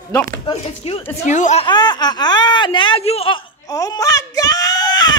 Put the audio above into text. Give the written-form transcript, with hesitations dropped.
No, excuse. Now you are, oh my God.